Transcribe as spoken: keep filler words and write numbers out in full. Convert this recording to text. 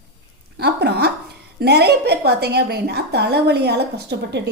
அப்புறம் நிறைய பேர் பார்த்தீங்க அப்படின்னா தலைவலியால் கஷ்டப்பட்டுட்டு.